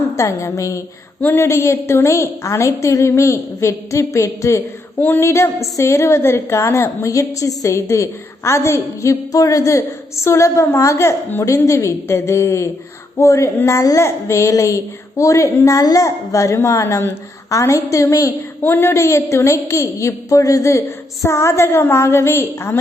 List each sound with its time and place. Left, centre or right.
0.2 s a woman's voice: left
4.9 s female singing: left
5.2 s a woman's voice: left
18.6 s a woman's voice: left